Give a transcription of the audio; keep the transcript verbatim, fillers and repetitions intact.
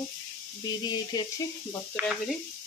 ବିରି ଏଇଠି ଅଛି, ବତୁରା ବିରି।